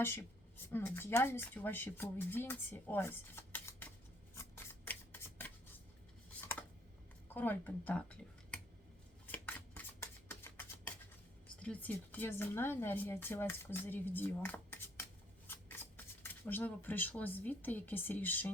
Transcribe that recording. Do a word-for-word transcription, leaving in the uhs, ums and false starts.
Вашій, ну, діяльності, у вашій поведінці. Ось. Король Пентаклів. Стрільці, тут є земна енергія, тілець, Козеріг, Діва. Можливо, прийшло звідти якесь рішення.